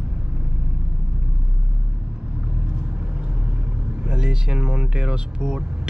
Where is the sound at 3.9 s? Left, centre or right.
Centre.